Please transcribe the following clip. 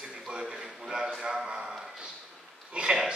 Tipo de películas ya más ligeras.